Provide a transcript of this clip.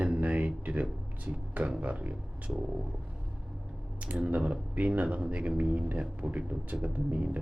നൈറ്റിൽ ചിക്കൻ കറിയും ചോറും, എന്താ പറയുക. പിന്നെ അതേക്ക് മീനിന്റെ പൊടിയിട്ട് ഉച്ചക്കത്തെ മീനിന്റെ.